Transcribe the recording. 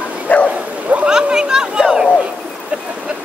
Oh, he got one!